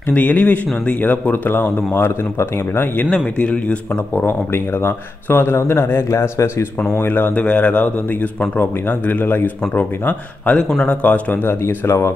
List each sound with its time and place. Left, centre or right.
0.1 s speech: left
3.3 s speech: centre; by 6.5 s left
7.0 s speech: left
11.4 s speech: left